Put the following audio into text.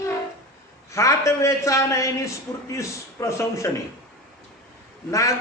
हात वेचा नयनी स्फूर्ती प्रशंसने. नाग.